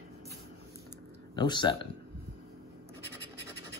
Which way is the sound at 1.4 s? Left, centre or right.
Centre.